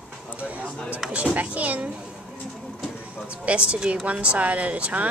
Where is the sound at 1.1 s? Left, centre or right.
Right.